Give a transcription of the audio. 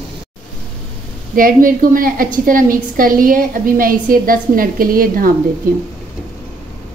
Red मिर्च को मैंने अच्छी तरह मिक्स कर लिया है। अभी मैं इसे 10 मिनट के लिए ढाँप देती हूँ।